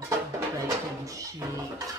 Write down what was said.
Bacon sheet.